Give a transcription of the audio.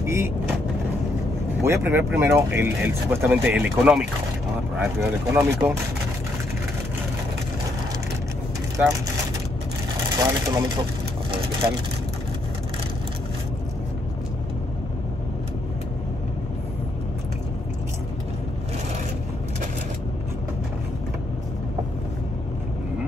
Y voy a probar primero supuestamente el económico. Vamos a probar primero el económico. Aquí está. Vamos a probar el económico. Vamos a ver qué tal.